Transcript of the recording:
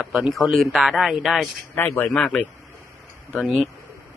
ตอนนี้เขาลืมตาได้บ่อยมากเลย ตอนนี้